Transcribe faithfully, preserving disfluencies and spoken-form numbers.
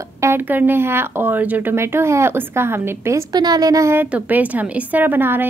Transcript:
Add करने हैं और जो टोमेटो है उसका हमने पेस्ट बना लेना है। तो पेस्ट हम इस तरह बना रहे हैं।